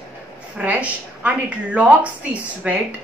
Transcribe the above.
fresh and it locks the sweat.